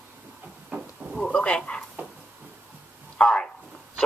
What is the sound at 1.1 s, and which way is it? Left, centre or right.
Speech, centre.